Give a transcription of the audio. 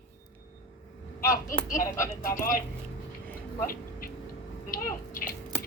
Ah, para palit tama oy.